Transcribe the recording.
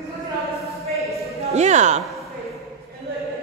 Look at all this space. Look at all Yeah. this space. And look.